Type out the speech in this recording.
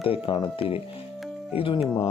ಕಾಣುತ್ತೀರಿ. ಇದು ನಿಮ್ಮ.